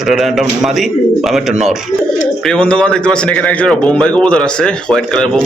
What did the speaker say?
টাকা। মাদি, বামেরটা নর। প্রিয় বন্ধুগণ, দেখতে পাচ্ছেন এখানে একজোড়া বোম্বাই কবুতর আছে, হোয়াইট কালার।